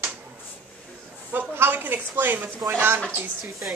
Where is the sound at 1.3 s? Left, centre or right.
Right.